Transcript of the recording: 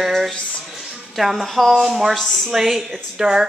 Down the hall, more slate. It's dark.